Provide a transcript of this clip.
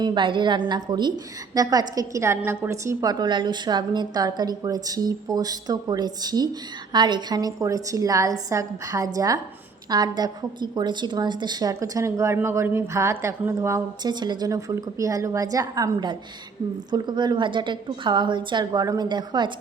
আমি বাইরে রান্না করি। দেখো আজকে কি রান্না করেছি, পটল আলু সয়াবিনের তরকারি করেছি, পোস্ত করেছি, আর এখানে করেছি লাল শাক ভাজা। আর দেখো কি করেছি তোমাদের সাথে শেয়ার করছি। এখানে গরমা গরমি ভাত এখনও ধোঁয়া উঠছে, ছেলের জন্য ফুলকপি আলু ভাজা, আমডাল। ফুলকপি আলু ভাজাটা একটু খাওয়া হয়েছে। আর গরমে দেখো আজকে।